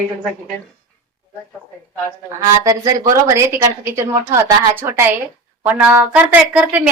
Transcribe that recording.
हा, तर जरी बरोबर आहे, तिकडचा किचन मोठा होता, हा छोटा आहे, पण करते करते मी.